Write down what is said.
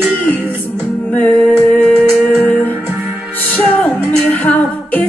Me. Show me how.